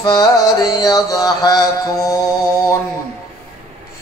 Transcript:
يضحكون.